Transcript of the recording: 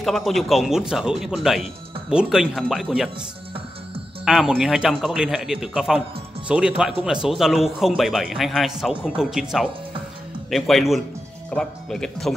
Các bác có nhu cầu muốn sở hữu những con đẩy 4 kênh hàng bãi của Nhật A1200, các bác liên hệ điện tử Cao Phong. Số điện thoại cũng là số Zalo 0772260096. Để em quay luôn các bác về cái thông.